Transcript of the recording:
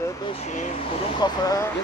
بشیم. کدوم کافه؟ یه.